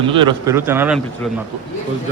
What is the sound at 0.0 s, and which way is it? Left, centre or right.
A man's voice, centre.